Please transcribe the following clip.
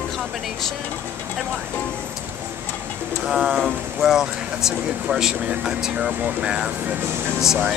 Combination, and why? Well, that's a good question, man. I'm terrible at math and science.